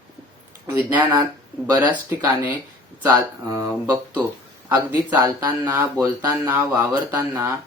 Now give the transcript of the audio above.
विज्ञानात बऱ्याच ठिकाणी बघतो, अगदी चालताना, बोलताना, वावरताना.